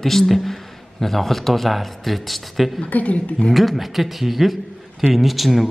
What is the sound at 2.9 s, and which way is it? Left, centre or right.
Speech, left.